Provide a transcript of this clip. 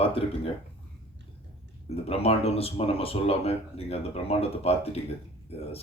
பார்த்துருப்பீங்க. இந்த பிரம்மாண்டம்னு சும்மா நம்ம சொல்லாமல் நீங்கள் அந்த பிரம்மாண்டத்தை பார்த்துட்டீங்க.